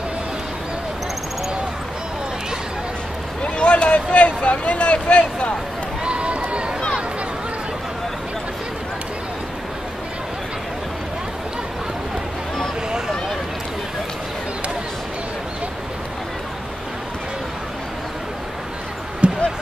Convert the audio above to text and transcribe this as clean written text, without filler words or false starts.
Bien igual la defensa, bien la defensa.